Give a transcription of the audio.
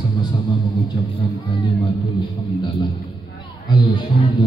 Sama-sama mengucapkan kalimatul hamdalah. Alhamdulillah.